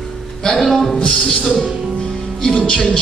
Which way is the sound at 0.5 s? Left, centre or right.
Centre.